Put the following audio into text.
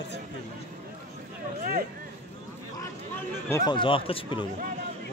Bu zohidda chiqib keladi.